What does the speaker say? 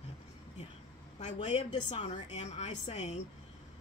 Yeah. By way of dishonor am I saying.